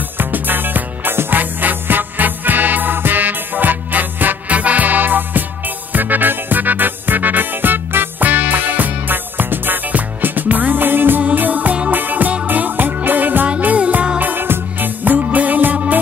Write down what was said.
මරණය දැන් නැහැ ඇත වලලා දුබලප.